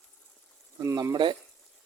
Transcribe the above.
നമ്മുടെ.